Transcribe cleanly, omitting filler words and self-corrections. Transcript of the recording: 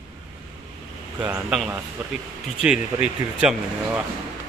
Ganteng lah, seperti DJ, seperti Dirjam ini. Wah.